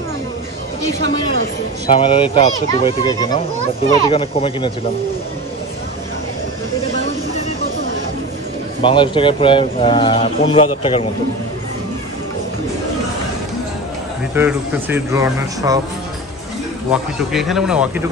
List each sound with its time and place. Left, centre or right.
1.9 s a man's voice: centre
8.8 s a man's voice: centre
14.3 s a man's voice: centre
16.9 s speech: centre